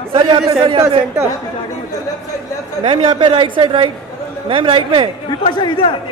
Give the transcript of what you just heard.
Sir यहाँ पे, sir यहाँ पे। सेंटर। मैम यहाँ पे right side, right ma'am, right में। बिपाशा इधर।